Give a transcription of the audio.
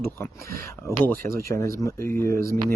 Духом. Голос я, звичайно, змінив.